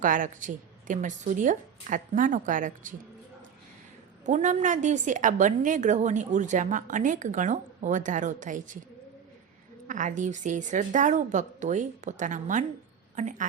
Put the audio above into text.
કારક છે, તેમજ સૂર્ય આત્માનો કારક છે. પૂનમના દિવસે આ બંને ગ્રહોની ઉર્જામાં અનેક ગણો વધારો થાય છે. આ દિવસે શ્રદ્ધાળુ ભક્તોએ પોતાના મન અને